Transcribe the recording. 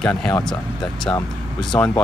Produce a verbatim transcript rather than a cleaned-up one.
Gun howitzer that um, was designed by.